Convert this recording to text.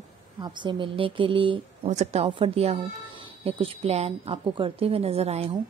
आपसे मिलने के लिए हो सकता है ऑफर दिया हो या कुछ प्लान आपको करते हुए नजर आए हों।